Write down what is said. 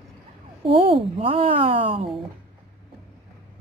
Oh wow!